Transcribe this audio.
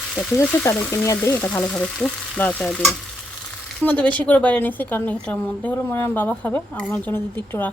তো ঠিক আছে, তাদেরকে নিয়ে দিই, এটা ভালোভাবে একটু লাড়াচাড়া দিয়ে। মধ্যে বেশি করে বাইরে নিয়েছি, কারণ এটার মধ্যে হলো মনে হয় বাবা খাবে, আমার জন্য যদি একটু।